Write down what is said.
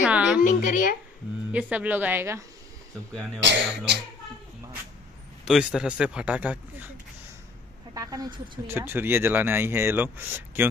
Good evening करिए। ये सब लोग आएगा, सबके आने वाले हैं आप लोग। तो इस तरह से फटाका नहीं, छुरछुरिया जलाने आई है ये लोग। क्यों?